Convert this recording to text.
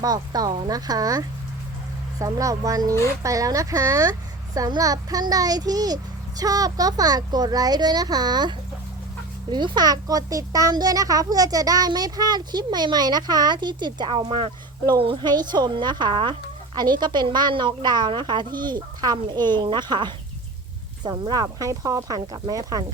บอกต่อนะคะ สำหรับวันนี้ไปแล้วนะคะสำหรับท่านใดที่ชอบก็ฝากกดไลค์ด้วยนะคะ หรือฝากกดติดตามด้วยนะคะ เพื่อจะได้ไม่พลาดคลิปใหม่ ๆนะคะ ที่จิตจะเอามาลงให้ชมนะคะ อันนี้ก็เป็นบ้านน็อกดาวน์นะคะที่ทำเองนะคะ สำหรับให้พ่อพันธุ์กับแม่พันธุ์